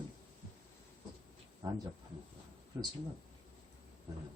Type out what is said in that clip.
난잡하는구나 그런 생각이.